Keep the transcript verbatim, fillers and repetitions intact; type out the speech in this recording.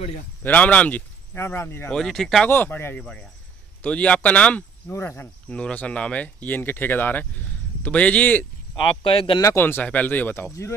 बढ़िया। राम राम जी। राम राम जी। और जी ठीक ठाक हो? बढ़िया जी बढ़िया। तो जी आपका नाम? नूर हसन। नूर हसन नाम है, ये इनके ठेकेदार हैं। तो भैया जी आपका एक गन्ना कौन सा है पहले तो ये बताओ। जीरो।